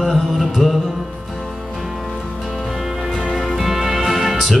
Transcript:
Above. Took